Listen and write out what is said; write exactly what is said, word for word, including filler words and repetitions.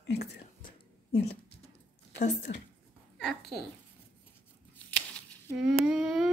Excellent. يلا faster. Okay. Mm.